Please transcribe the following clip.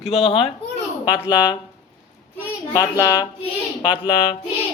কি বলা হয়? পাতলা, পাতলা, পাতলা।